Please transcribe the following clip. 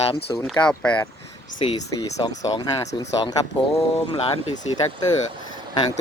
098 4422502 ครับผมร้าน PC Tractor ห่าง